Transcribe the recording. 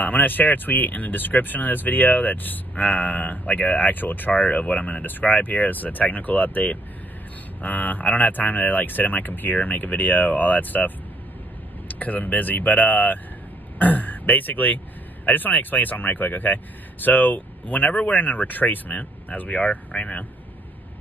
I'm going to share a tweet in the description of this video that's like an actual chart of what I'm going to describe here. This is a technical update. I don't have time to like sit at my computer and make a video, all that stuff, because I'm busy. But basically, I just want to explain something right quick, okay? So whenever we're in a retracement, as we are right now,